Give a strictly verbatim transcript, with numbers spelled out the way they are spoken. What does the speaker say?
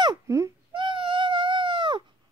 Hmm?